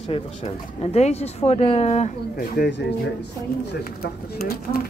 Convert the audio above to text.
70 cent. En deze is voor de... Kijk, deze is 86 cent.